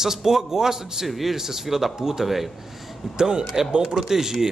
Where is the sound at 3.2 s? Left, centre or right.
Right.